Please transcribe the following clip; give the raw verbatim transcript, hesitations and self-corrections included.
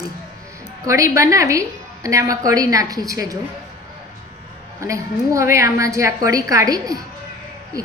કઢી બનાવી અને આમાં કઢી નાખી છે જો. અને હું હવે આમાં જે આ કઢી કાઢીને એ.